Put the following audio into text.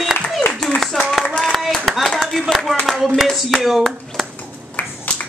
Please do so, all right? I love you, Bookworm. I will miss you.